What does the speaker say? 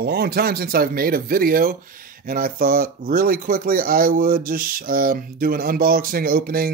A long time since I've made a video, and I thought really quickly I would just do an unboxing, opening.